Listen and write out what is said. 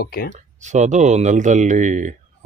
So ಅದು ನೆಲದಲ್ಲಿ.